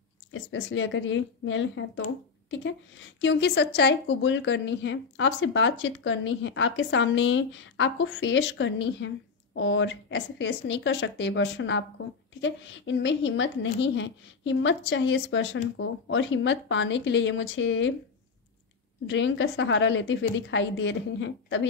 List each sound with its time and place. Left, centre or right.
0.3 s a woman's voice: left
19.0 s a woman's voice: left